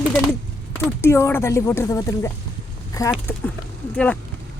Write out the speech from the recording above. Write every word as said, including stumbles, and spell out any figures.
தள்ளி தொட்டியோட தள்ளி போட்டுருது பார்த்துருங்க. காற்று. ஓகேங்களா?